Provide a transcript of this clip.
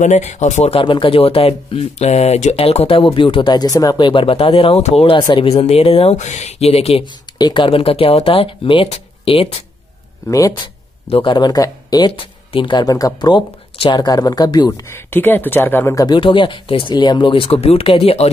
है और 4 कार्बन का जो होता है जो एल्क होता है वो ब्यूट होता है। जैसे मैं आपको एक बार बता दे रहा हूँ, थोड़ा सा रिवीजन दे रहा हूँ। ये देखिए, 1 कार्बन का क्या होता है मेथ, एथ, मेथ, 2 कार्बन का एथ, 3 कार्बन का प्रोप, 4 कार्बन का ब्यूट। ठीक है, तो 4 कार्बन का ब्यूट हो गया, तो इसलिए हम लोग इसको ब्यूट कह दिए। और